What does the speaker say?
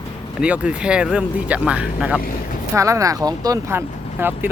อันนี้ก็คือแค่เริ่มที่จะมานะครับ ถ้าลักษณะของต้นพันธุ์นะครับที่